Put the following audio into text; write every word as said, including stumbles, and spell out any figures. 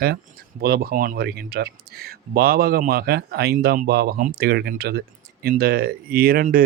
புத பகவான் வருகின்றார். பாவகமாக ஐந்தாம் பாவகம் திகழ்கின்றது. இந்த இரண்டு.